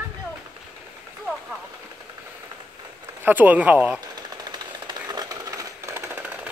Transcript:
他没有做好。他做很好啊。